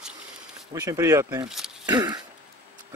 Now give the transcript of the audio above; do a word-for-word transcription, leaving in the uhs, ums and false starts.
Очень приятные.